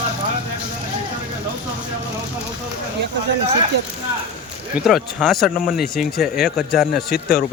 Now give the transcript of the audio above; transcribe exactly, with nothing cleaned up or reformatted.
મિત્રો, છાસઠ નંબરની સિંગ છે, એક હજાર ને સિત્તેર રૂપિયા.